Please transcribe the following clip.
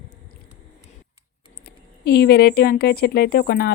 ఈ వెరైటీ వంకాయ చెట్లు అయితే ఒక